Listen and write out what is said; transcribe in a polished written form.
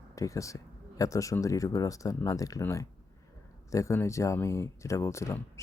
ঠিক আছে। এত সুন্দর ইউরোপের রাস্তা না দেখলে নয়। দেখুন, এই যে আমি যেটা বলছিলাম।